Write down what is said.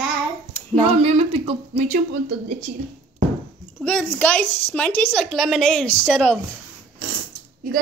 No, a mí me picó, me echó un montón de chile. Because, guys, mine tastes like lemonade instead of.